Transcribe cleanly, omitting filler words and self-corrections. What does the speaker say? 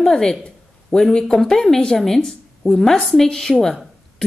Remember that when we compare measurements, we must make sure to